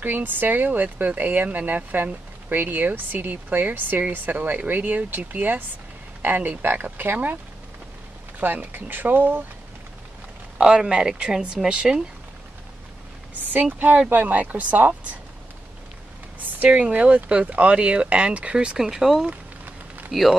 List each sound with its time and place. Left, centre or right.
0.0 s speech: right
8.4 s speech: right
10.6 s speech: centre
13.4 s speech: right
16.6 s speech: right
18.8 s speech: centre